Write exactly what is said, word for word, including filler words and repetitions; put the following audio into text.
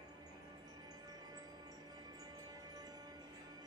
(no speech)